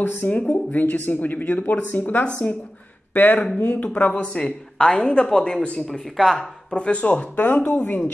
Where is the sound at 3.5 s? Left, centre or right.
Left.